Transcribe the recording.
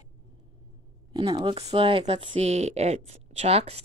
And it looks like, let's see, it's chalk.